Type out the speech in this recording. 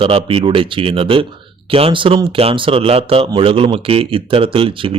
തെറാപ്പിയിലൂടെ ചെയ്യുന്നത്. ക്യാൻസറും ക്യാൻസർ അല്ലാത്ത മുഴകളുമൊക്കെ ഇത്തരത്തിൽ.